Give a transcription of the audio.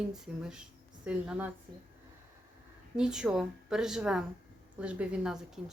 Ми ж сильна нація. Нічого, переживемо, лиш би війна закінчилася.